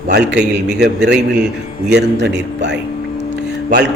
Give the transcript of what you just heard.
வாழ்க்கையில் மிக விரைவில் உயர்ந்து நிற்பாய். வாழ்க்கை.